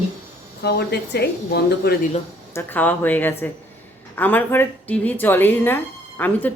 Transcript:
খবর দেখছে, এই বন্ধ করে দিল, তার খাওয়া হয়ে গেছে। আমার ঘরে টিভি চলেই না, আমি তো।